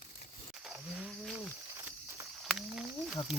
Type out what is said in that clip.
เอาไปเอาไปโอ้ยครับพี่